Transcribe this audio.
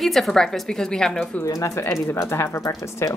Pizza for breakfast because we have no food, and that's what Eddie's about to have for breakfast too.